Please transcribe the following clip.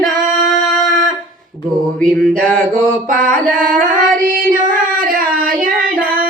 Govinda Gopala Hari Narayana.